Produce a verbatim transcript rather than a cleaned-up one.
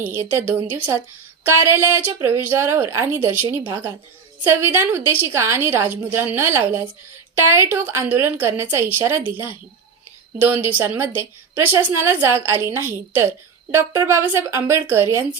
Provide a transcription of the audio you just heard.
येत्या दोन दिवसात कार्यालयाच्या प्रवेशद्वारावर आणि दर्शनी भागात संविधान उद्देशिका आणि राजमुद्रा न लावल्यास टाळेठोक आंदोलन करण्याचा इशारा दिला आहे. दोन दिवसांमध्ये प्रशासनाला जाग आली नाही तर डॉक्टर बाबासाहेब आंबेडकर यांचे.